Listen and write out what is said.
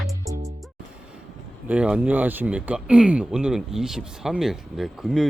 네, 안녕하십니까. 오늘은 23일, 네, 금요일.